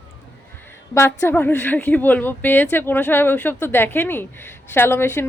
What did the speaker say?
বাচ্চা মানুষ আর কি বলবো, পেয়েছে কোনো সময় ওইসব তো দেখেনি, শ্যালো মেশিন।